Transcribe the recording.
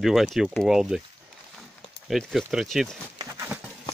Убивать ее кувалдой. Эдька строчит.